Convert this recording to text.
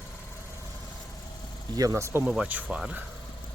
Є в нас омивач фар.